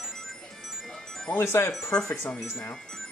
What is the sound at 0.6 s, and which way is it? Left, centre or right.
Music, centre.